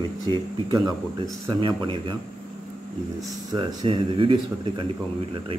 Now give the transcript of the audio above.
வச்சு பீக்கங்காய் போட்டு செம்மையாக பண்ணியிருக்கேன். இது வீடியோஸ் பார்த்துட்டு கண்டிப்பாக உங்கள் வீட்டில் ட்ரை.